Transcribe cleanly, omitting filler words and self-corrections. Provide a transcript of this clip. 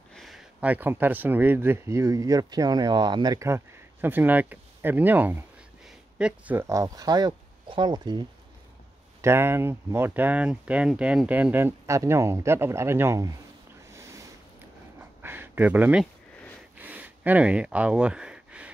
I comparison with you European or America, something like Avignon. It's of higher quality than, more than Avignon, that of Avignon. Do you believe me? Anyway, I will.